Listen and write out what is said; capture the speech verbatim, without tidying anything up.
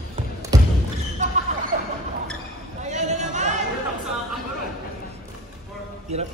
Hirap.